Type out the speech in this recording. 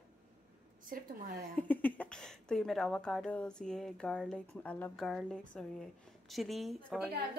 सिर्फ तुम्हारा है। तो ये मेरा एवोकाडोस, ये garlic, I love garlics, और ये चिली और।